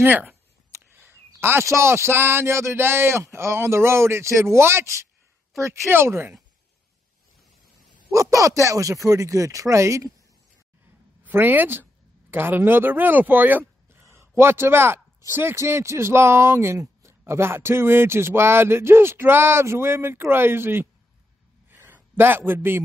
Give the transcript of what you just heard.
Here. I saw a sign the other day on the road. It said, "Watch for children." Well, I thought that was a pretty good trade. Friends, got another riddle for you. What's about 6 inches long and about 2 inches wide that just drives women crazy? That would be